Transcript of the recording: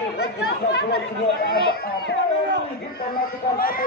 Lagi sebelah sebelah kita nantikan.